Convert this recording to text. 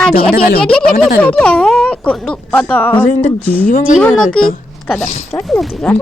അടി അടി അടി അടി അടി അടി അടി അടി കൊണ്ടു അതാ. അതെന്റെ ജീവൻ. ജീവൻ നോക്ക്. കഥ. ചേട്ടൻ.